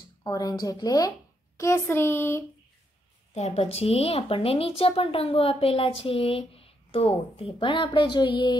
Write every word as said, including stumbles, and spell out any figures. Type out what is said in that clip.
Orange એટલે કેસરી. ત્યાર પછી આપણને નીચે પણ રંગો આપેલા છે, તો તે પણ આપણે જોઈએ.